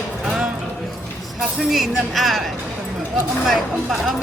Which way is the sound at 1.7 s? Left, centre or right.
Centre.